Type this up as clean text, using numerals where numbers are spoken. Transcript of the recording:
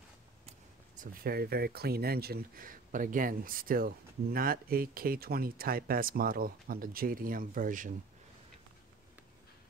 It's a very, very clean engine, but again, still not a K20 Type S model on the JDM version.